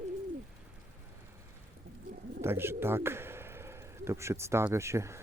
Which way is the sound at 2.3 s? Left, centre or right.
Centre.